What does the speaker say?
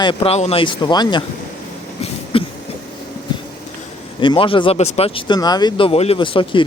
Право на існування і може забезпечити навіть доволі високий